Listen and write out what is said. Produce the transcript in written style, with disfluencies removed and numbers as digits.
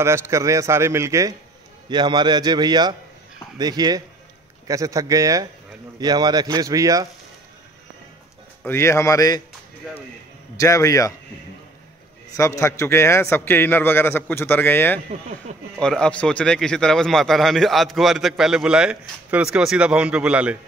Rest कर रहे हैं सारे मिलके। ये हमारे अजय भैया देखिए कैसे थक गए हैं, ये हमारे अखिलेश भैया और ये हमारे जय भैया, सब थक चुके हैं, सबके इनर वगैरह सब कुछ उतर गए हैं। और अब सोच रहे हैं किसी तरह बस माता रानी आध कुंवारी तक पहले बुलाए, फिर उसके बाद सीधा भवन पे बुला ले।